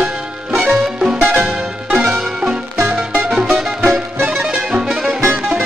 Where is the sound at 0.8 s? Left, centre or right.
Centre.